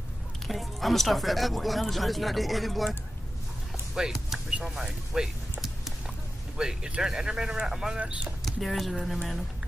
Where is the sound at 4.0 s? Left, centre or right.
Centre.